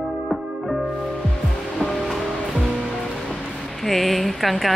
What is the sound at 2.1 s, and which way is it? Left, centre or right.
Music, centre.